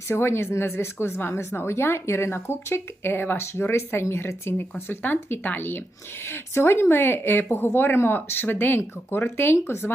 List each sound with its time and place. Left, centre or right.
0.1 s speech: left